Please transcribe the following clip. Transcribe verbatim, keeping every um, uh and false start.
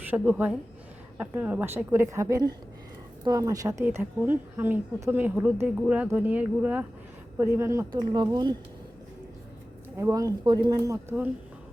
সুস্বাদু হয়, আপনারা বাসায় করে খাবেন। তো আমার সাথেই থাকুন। আমি প্রথমে হলুদের গুঁড়া, ধনিয়ার গুঁড়া, পরিমাণ মতো লবণ এবং পরিমাণ মতন।